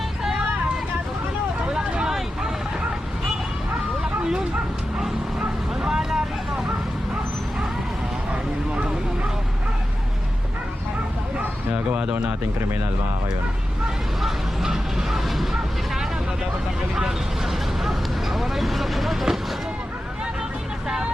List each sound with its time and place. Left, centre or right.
1.6 s vehicle: centre
5.4 s vehicle: centre
8.3 s a sound: right
11.7 s a sound: right
14.2 s speech: centre
16.9 s vehicle: centre